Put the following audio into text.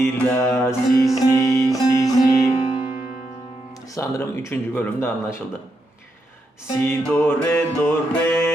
La, si, si, si, si. Sanırım 3. bölümde anlaşıldı. Si, do, re, do, re.